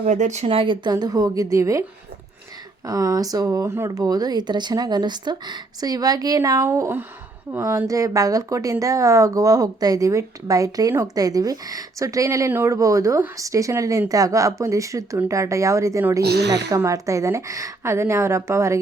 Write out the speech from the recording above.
Weather ಚೆನ್ನಾಗಿತ್ತು ಅಂತ ಹೋಗಿದ್ದೀವಿ. ಸೊ ನೋಡ್ಬೋದು, ಈ ಥರ ಚೆನ್ನಾಗಿ ಅನ್ನಿಸ್ತು. ಸೊ ಇವಾಗೆ ನಾವು ಅಂದರೆ ಬಾಗಲಕೋಟೆಯಿಂದ ಗೋವಾ ಹೋಗ್ತಾ ಇದ್ದೀವಿ, ಬೈ ಟ್ರೈನ್ ಹೋಗ್ತಾ ಇದ್ದೀವಿ. ಸೊ ಟ್ರೈನಲ್ಲಿ ನೋಡ್ಬೋದು, ಸ್ಟೇಷನಲ್ಲಿ ನಿಂತಾಗ ಅಪ್ಪಂದು ಎಷ್ಟು ತುಂಟಾಟ, ಯಾವ ರೀತಿ ನೋಡಿ ಈ ನಾಟಕ ಮಾಡ್ತಾ ಇದ್ದಾನೆ. ಅದನ್ನೇ ಅವರಪ್ಪ ಹೊರಗೆ.